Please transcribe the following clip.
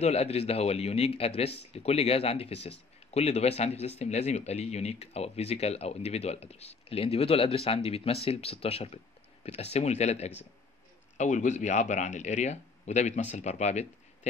ال address ده هو ال unique address لكل جهاز عندي في ال system. كل device عندي في ال system لازم يبقى ليه unique أو physical أو individual address. ال individual address عندي بيتمثل ب 16 bit، بتقسمه لثلاث أجزاء. أول جزء بيعبر عن ال area، وده بيتمثل ب 4 bit.